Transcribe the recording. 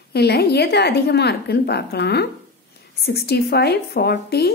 இல்லை எது அதிகமாக இருக்குன்னு பார்க்கலாம். 65, 40,